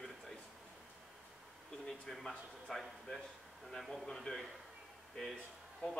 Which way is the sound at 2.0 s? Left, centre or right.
Centre.